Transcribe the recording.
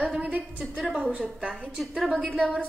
तुम्ही ते चित्र पाहू शकता. हे चित्र बघितल्यावर.